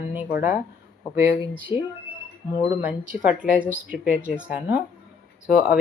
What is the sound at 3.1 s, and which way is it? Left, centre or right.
Speech, centre.